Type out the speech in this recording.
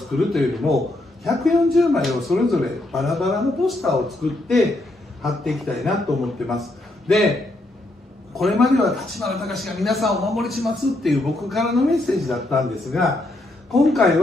作るというよりも、140枚をそれぞれバラバラのポスターを作って貼っていきたいなと思ってます。で、これまでは立花隆が皆さんを守りしますっていう僕からのメッセージだったんですが、今回は。